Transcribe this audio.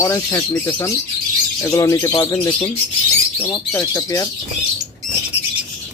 Orange hat নিতে চান, এগুলো নিতে পারবেন। দেখুন চমৎকার একটা পেয়ার।